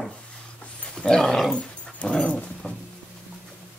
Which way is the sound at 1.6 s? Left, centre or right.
Centre.